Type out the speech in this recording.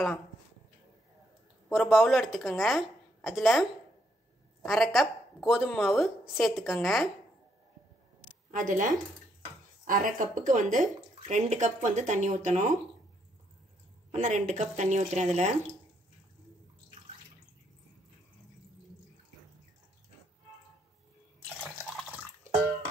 ஒரு பவுல் எடுத்துக்கோங்க. அதில் அரை கப் கோதுமை மாவு சேர்த்துக்கோங்க. அதில் அரை கப்புக்கு வந்து 2 கப் வந்து தண்ணி ஊற்றணும். நான் 2 கப் தண்ணி ஊற்றுறேன் அதில்.